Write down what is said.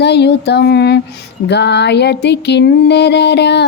గాయతి కిన్నెర.